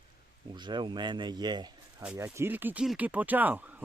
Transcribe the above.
Уже в мене є. А я тільки-тільки почав.